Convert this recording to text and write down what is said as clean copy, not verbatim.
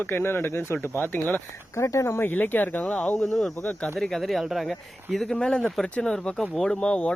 பக்கம் என்ன நடக்குதுன்னு சொல்லிட்டு பார்த்தீங்கன்னா கரெக்டாக நம்ம இலக்கியா இருக்காங்களா, அவங்க வந்து ஒரு பக்கம் கதறி கதறி அழுறாங்க. இதுக்கு மேலே இந்த பிரச்சனை ஒரு பக்கம் ஓடுமா?